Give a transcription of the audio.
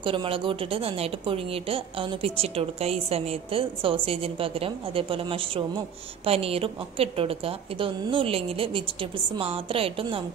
കുരുമുളക് ഇട്ടിട്ട് നന്നായിട്ട് പുഴുങ്ങിയിട്ട് ഒന്ന് പിച്ചിട്ട് കൊടുക്കുക ഈ സമയത്ത് സോസേജിന് പകരം. അതേപോലെ മഷ്റൂമും പനീറും ഒക്കെ ഇട്ട് കൊടുക്കുക. ഇതൊന്നുമില്ലെങ്കിൽ വെജിറ്റബിൾസ് മാത്രമായിട്ടും നമുക്ക്.